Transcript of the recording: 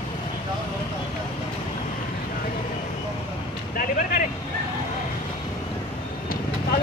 झाली बरं का रे?